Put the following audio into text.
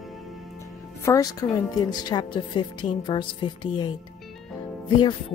1 Corinthians chapter 15, verse 58. Therefore,